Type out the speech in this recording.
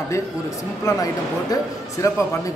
அப்படியே ஒரு சிம்பிளான ஐட்டம் போட்டு சிறப்பாக பண்ணி.